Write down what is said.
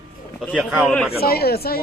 เอาเชือกข้าวมากัน ใส่ เออ ใส่